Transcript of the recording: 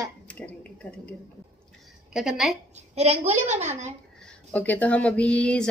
करेंगे करेंगे, क्या करना है? रंगोली बनाना है। ओके, तो हम अभी।